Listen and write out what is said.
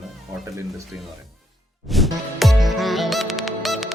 Hotel industry എന്ന് പറയുന്നത്.